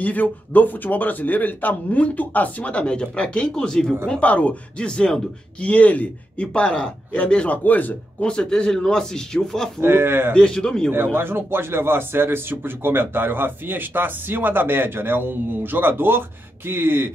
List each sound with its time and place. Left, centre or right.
0.0 s speech: left
8.3 s speech: centre
9.8 s speech: right
10.3 s speech: centre
11.1 s speech: right